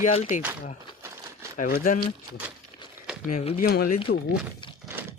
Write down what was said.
હાલતી કાંઈ વધારે નથી. મેં વિડીયોમાં લીધું.